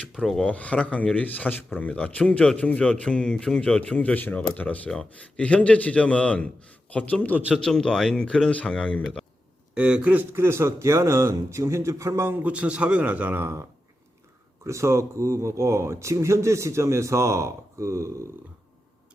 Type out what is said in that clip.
10%고 하락 확률이 40%입니다. 중저, 중저, 중저, 중저 신호가 들었어요. 현재 지점은 고점도 저점도 아닌 그런 상황입니다. 예, 그래서 기아는 지금 현재 89,400원 하잖아. 그래서 그 뭐고 지금 현재 지점에서 그